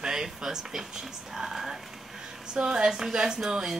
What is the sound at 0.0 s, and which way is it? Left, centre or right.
Speech, centre.